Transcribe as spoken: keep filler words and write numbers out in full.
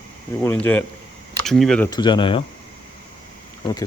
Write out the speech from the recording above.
이걸 이제 중립에다 두잖아요. 이렇게.